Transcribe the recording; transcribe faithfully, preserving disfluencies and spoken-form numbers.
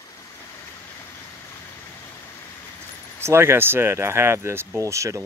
It's like I said, I have this bullshit.